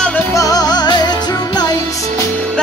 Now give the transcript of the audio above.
Lullaby through nights.